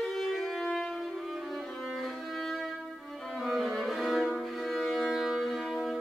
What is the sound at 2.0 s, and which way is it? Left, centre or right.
Music, centre.